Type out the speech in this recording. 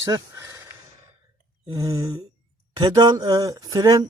Pedal fren.